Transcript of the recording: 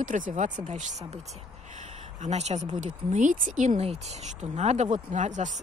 Развиваться дальше события. Она сейчас будет ныть и ныть, что надо вот.